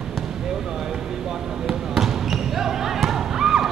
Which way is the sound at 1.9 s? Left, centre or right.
Centre.